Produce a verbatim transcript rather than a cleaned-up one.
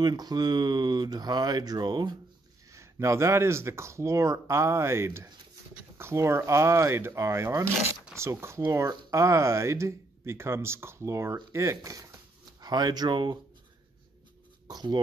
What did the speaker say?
Include hydro. Now that is the chloride, chloride ion. So chloride becomes chloric. Hydrochloric.